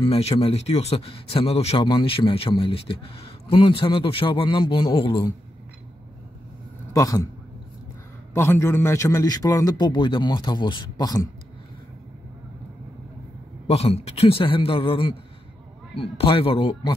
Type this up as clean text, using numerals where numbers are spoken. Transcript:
Məhkəməlikdir, yoxsa Səmədov Şabanın işi məhkəməlikdir? Bunun Səmədov Şabandan bunun oğlu. Baxın. Baxın görün məhkəməlik iş bunların da bu boyda matavoz. Baxın. Baxın, bütün səhmdarların payı var o.